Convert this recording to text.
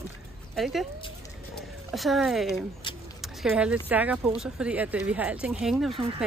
Er det ikke det? Og så skal vi have lidt stærkere poser, fordi at vi har alting hængende på sådan nogle.